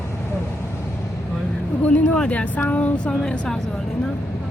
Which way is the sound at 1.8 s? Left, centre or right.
Left.